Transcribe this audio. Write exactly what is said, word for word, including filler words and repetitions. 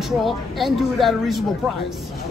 Control and do it at a reasonable price.